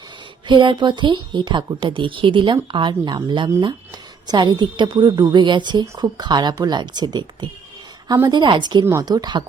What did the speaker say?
ফেরার পথে এই ঠাকুরটা দেখিয়ে দিলাম, আর নামলাম না। চারিদিকটা পুরো ডুবে গেছে, খুব খারাপও লাগছে দেখতে। আমাদের আজকের মতো ঠাকুর।